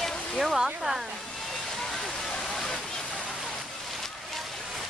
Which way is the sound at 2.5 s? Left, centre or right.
Centre.